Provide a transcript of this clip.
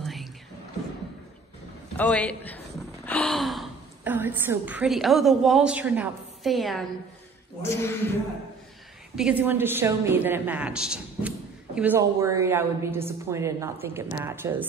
Oh, wait. Oh, it's so pretty. Oh, the walls turned out fan. Why did he do that? Because he wanted to show me that it matched. He was all worried I would be disappointed and not think it matches.